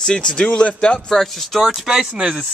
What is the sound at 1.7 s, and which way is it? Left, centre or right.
Speech, centre.